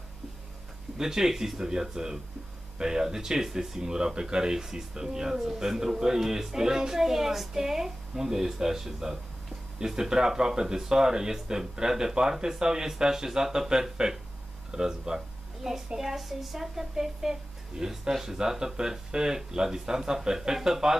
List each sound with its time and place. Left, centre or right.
0.9 s a woman's voice: centre